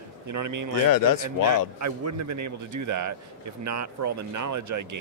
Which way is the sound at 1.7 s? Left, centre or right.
Right.